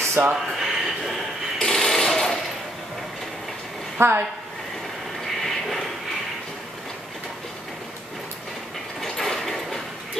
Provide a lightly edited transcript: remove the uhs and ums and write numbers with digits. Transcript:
Suck. Hi.